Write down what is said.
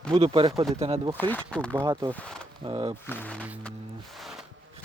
Буду переходити на двохрічку, багато.